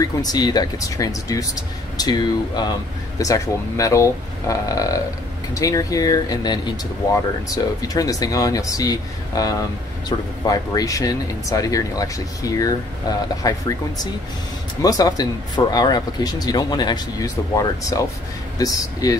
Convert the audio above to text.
Frequency that gets transduced to this actual metal container here and then into the water. And so if you turn this thing on, you'll see sort of a vibration inside of here, and you'll actually hear the high frequency. Most often for our applications, you don't want to actually use the water itself. This is